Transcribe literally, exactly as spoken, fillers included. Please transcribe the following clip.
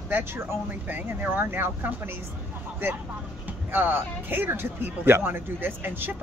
That's your only thing, and there are now companies that uh, cater to people that Yeah. want to do this and ship.